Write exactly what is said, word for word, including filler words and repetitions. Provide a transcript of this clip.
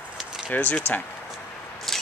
Here's your tank.